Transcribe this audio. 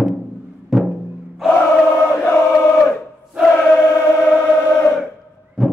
Aye, aye, sir!